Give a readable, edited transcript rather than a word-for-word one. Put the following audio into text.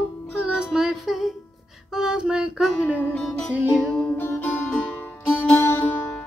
I lost my faith, I lost my confidence in you.